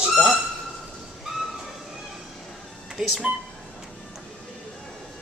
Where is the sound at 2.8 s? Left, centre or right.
Centre.